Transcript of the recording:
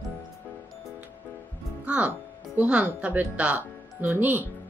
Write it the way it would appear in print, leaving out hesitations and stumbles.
か、ご飯食べたのに。